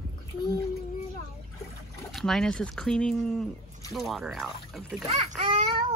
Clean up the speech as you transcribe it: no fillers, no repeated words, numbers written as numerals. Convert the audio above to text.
Cleaning it out. Linus is cleaning the water out of the gunk.